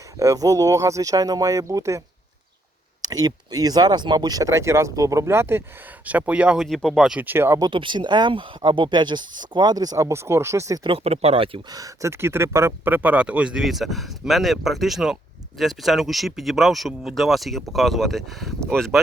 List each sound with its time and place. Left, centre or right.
0.2 s speech: right
3.0 s speech: right
4.5 s speech: right
6.1 s speech: centre
6.6 s speech: centre
7.2 s speech: right
7.7 s speech: right
10.1 s speech: right
12.0 s speech: right; by 18.9 s centre